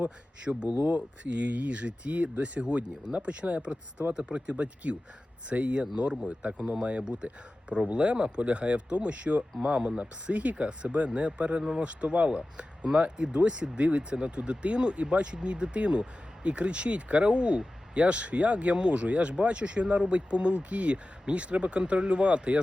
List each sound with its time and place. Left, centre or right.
0.4 s speech: right